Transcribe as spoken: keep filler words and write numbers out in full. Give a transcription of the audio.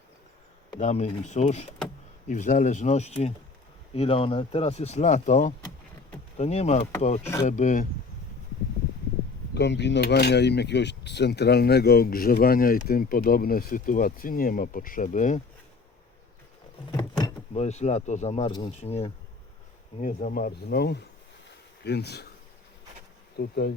Damy im susz i w zależności ile one, teraz jest lato, to nie ma potrzeby kombinowania im jakiegoś centralnego ogrzewania i tym podobne sytuacji. Nie ma potrzeby, bo jest lato, zamarznąć nie, nie zamarzną, więc tutaj.